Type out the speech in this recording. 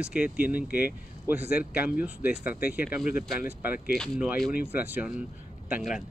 Es que tienen que, pues, hacer cambios de estrategia, cambios de planes para que no haya una inflación tan grande.